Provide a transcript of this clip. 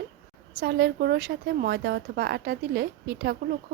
চালের গুঁড়োর সাথে ময়দা অথবা আটা দিলে পিঠাগুলো খুব